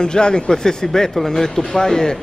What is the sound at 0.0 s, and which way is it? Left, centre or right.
Speech, left.